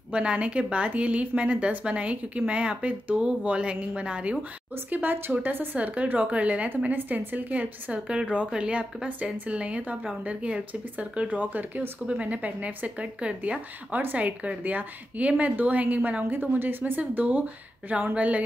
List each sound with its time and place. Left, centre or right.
0.1 s speech: right
4.8 s speech: right
5.8 s speech: right
16.3 s speech: right